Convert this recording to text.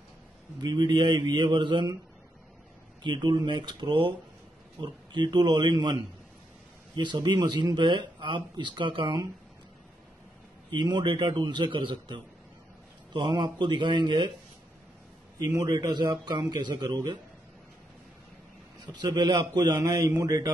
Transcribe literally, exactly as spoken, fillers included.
V V D I V A version, Keytool Max Pro और कीटूल all in one, ये सभी machine पे आप इसका काम ईमो डेटा टूल से कर सकते हो। तो हम आपको दिखाएंगे ईमो डेटा से आप काम कैसे करोगे। सबसे पहले आपको जाना है ईमो डेटा।